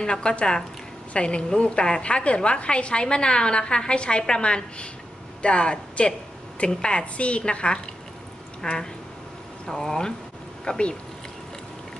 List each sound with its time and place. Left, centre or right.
0.0 s a woman's voice: centre